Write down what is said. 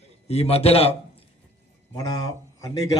ఈ మధ్యలో మన అన్ని.